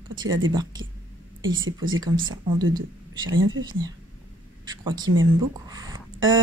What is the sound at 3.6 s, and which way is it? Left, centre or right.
Speech, centre.